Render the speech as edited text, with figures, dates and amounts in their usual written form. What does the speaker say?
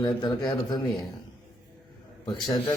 त्याला काही अर्थ नाही आहे. पक्षाच्या.